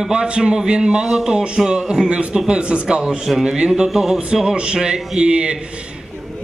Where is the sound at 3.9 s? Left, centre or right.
Centre.